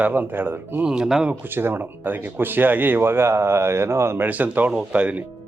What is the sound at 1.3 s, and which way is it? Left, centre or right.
Speech, right.